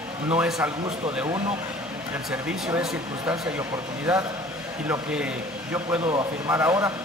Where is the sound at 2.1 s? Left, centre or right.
Centre.